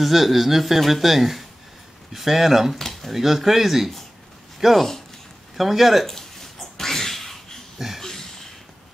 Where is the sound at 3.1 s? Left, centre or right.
Centre.